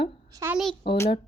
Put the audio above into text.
শালিক। ওল।